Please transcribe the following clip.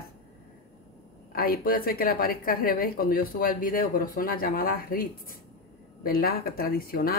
Ahí puede ser que le aparezca al revés cuando yo suba el video, pero son las llamadas Ritz, ¿verdad? Tradicionales.